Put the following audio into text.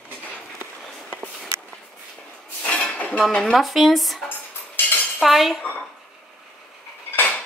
Mamy muffins, pie.